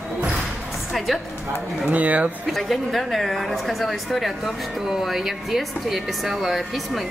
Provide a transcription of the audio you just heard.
Сойдет? Нет. Я недавно рассказала историю о том, что я в детстве писала письма.